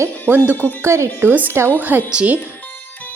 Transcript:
ಒಂದು ಕುಕ್ಕರ್ ಇಟ್ಟು ಸ್ಟವ್ ಹಚ್ಚಿ.